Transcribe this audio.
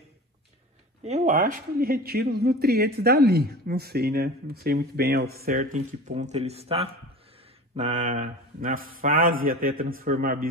Eu acho que ele retira os nutrientes dali. Não sei, né? Não sei muito bem ao certo em que ponto ele está. Na fase até transformar.